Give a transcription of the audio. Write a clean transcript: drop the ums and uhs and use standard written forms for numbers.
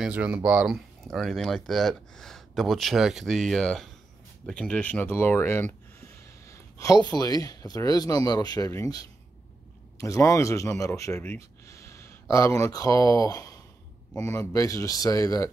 Are on the bottom or anything like that. Double check the condition of the lower end. Hopefully, if there is no metal shavings, as long as there's no metal shavings, I'm going to basically just say that.